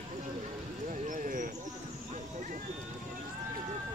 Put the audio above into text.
Yeah.